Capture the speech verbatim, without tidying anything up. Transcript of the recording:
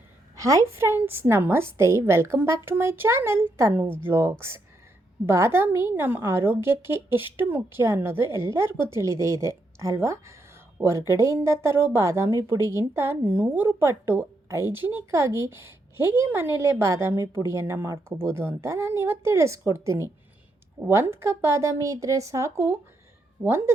Hi friends, ನಮಸ್ತೆ. Welcome back to my channel Tanu vlogs. ಬಾದಾಮಿ ನಮ್ಮ ಆರೋಗ್ಯಕ್ಕೆ ಎಷ್ಟು ಮುಖ್ಯ ಅನ್ನೋದು ಎಲ್ಲರಿಗೂ ತಿಳಿದೇ ಇದೆ ಅಲ್ವಾ? ಹೊರ್ಗಡೆಯಿಂದ ತರೋ ಬಾದಾಮಿ ಪುಡಿಗಿಂತ ನೂರು ಪಟ್ಟು ಹೈಜಿನಿಕ್ಕಾಗಿ ಹೇಗೆ ಮನೇಲೇ ಬಾದಾಮಿ ಪುಡಿಯನ್ನು ಮಾಡ್ಕೋಬೋದು ಅಂತ ನಾನು ಇವತ್ತು ತಿಳಿಸ್ಕೊಡ್ತೀನಿ. ಒಂದು ಕಪ್ ಬಾದಾಮಿ ಇದ್ದರೆ ಸಾಕು. ಒಂದು.